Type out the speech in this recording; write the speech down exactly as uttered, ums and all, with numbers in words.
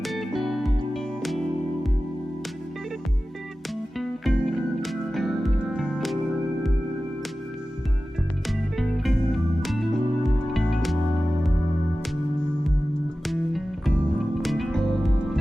(no speech)